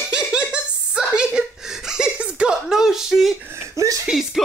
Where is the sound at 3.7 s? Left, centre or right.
Right.